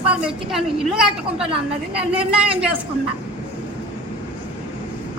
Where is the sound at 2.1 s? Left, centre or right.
Centre.